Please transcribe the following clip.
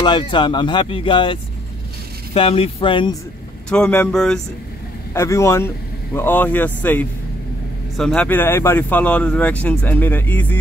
Lifetime. I'm happy you guys, family, friends, tour members, everyone, we're all here safe. So I'm happy that everybody followed all the directions and made an easy,